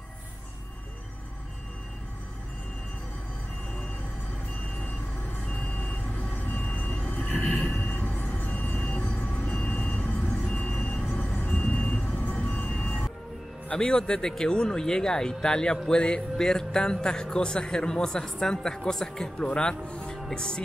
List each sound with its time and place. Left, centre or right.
5.5 s vehicle: left
7.1 s train: left
8.4 s music: left
9.5 s vehicle: left
13.7 s speech: centre